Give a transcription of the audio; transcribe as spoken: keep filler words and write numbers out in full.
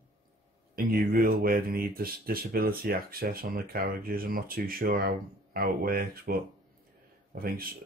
A new rule where they need this disability access on the carriages. I'm not too sure how, how it works, but I think